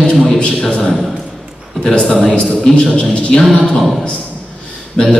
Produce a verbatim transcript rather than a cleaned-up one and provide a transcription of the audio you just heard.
Moje przykazania. I teraz ta najistotniejsza część. Ja natomiast będę